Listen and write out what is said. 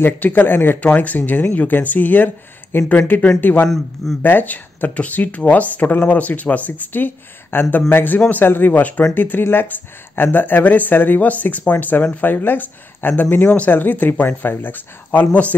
Electrical and Electronics Engineering. You can see here in 2021 batch, the total number of seats was 60, and the maximum salary was 23 lakhs, and the average salary was 6.75 lakhs, and the minimum salary 3.5 lakhs, almost.